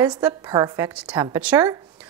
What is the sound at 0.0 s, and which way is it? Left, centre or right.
A woman's voice, centre.